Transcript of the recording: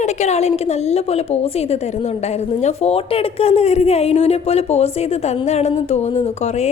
ഇടയ്ക്ക് ഒരാൾ എനിക്ക് നല്ലപോലെ പോസ് ചെയ്ത് തരുന്നുണ്ടായിരുന്നു. ഞാൻ ഫോട്ടോ എടുക്കാമെന്ന് കരുതി അയിനൂനെ പോലെ പോസ് ചെയ്ത് തന്നതാണെന്ന് തോന്നുന്നു. കുറേ